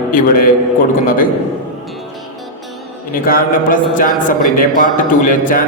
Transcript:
ഇവിടെ കൊടുക്കുന്നത്. ഇനി കാരുണ്യ പ്ലസ് ചാൻസ് നമ്പറിന്റെ പാർട്ട് 2-ലെ ചാൻസ്.